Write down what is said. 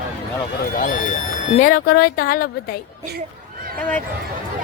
મેળો કરવો હોય તો હાલો ભૈયા. મેળો કરવો હોય તો હાલો બધાય. તમે.